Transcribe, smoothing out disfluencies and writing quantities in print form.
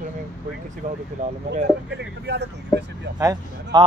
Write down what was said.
में कोई किसी का हो तो खिला लो। मैं कहा है हाँ।